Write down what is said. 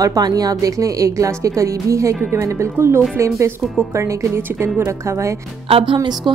और पानी आप देख लें एक ग्लास के करीब ही है, क्योंकि मैंने बिल्कुल लो फ्लेम पे इसको कुक करने के लिए चिकन को रखा हुआ है। अब हम इसको